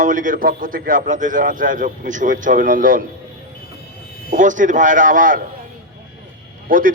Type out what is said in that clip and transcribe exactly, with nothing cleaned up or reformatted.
আওয়ামী লীগের পক্ষ থেকে আপনাদের জানাতে চাই শুভেচ্ছা, অভিনন্দন। উপস্থিত ভাইরা আমার, প্রতি।